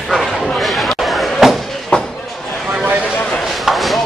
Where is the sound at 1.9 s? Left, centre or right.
Centre.